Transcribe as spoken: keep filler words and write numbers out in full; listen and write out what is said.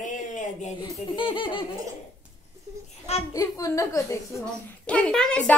ये पुण्य को देखो। ठंडा में।